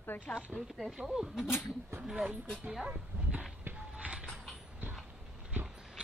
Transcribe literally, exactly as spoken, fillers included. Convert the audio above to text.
So Casper's settled, ready to shear.